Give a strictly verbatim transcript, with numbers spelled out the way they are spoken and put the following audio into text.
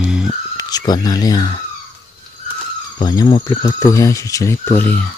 Chỉ bỏ nào liền bỏ nhá một cái bao tu ha chỉ lấy tua liền.